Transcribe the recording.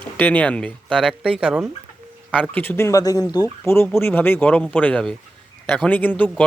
টেনে আনবে। তার একটাই কারণ, আর কিছুদিন বাদে কিন্তু পুরোপুরিভাবেই গরম পড়ে যাবে। এখনই কিন্তু।